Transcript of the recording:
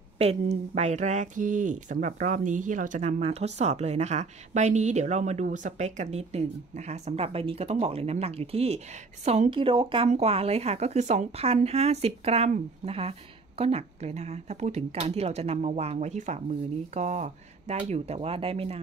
เป็นใบแรกที่สำหรับรอบนี้ที่เราจะนำมาทดสอบเลยนะคะ ใบนี้เดี๋ยวเรามาดูสเปคกันนิดหนึ่งนะคะสำหรับใบนี้ก็ต้องบอกเลยน้ำหนักอยู่ที่ 2 กิโลกรัมกว่าเลยค่ะ ก็คือ 2,050 กรัมนะคะ ก็หนักเลยนะคะ ถ้าพูดถึงการที่เราจะนำมาวางไว้ที่ฝ่ามือนี้ก็ได้อยู่แต่ว่าได้ไม่นาน